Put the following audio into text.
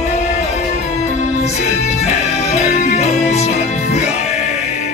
Sind herrenlos und frei.